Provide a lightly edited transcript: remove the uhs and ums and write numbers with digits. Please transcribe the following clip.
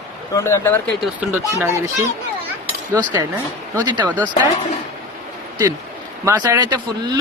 2 గంటల వరకు అయితే వస్తుండొచ్చు నాకు తెలిసి. దోసకాయనా? నువ్వు తింటావా దోసకాయ? తిను. మా సైడ్ అయితే ఫుల్.